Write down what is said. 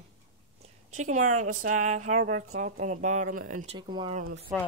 Chicken wire on the side, hardware cloth on the bottom, and chicken wire on the front.